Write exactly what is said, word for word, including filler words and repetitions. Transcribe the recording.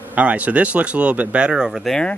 All right, so this looks a little bit better over there.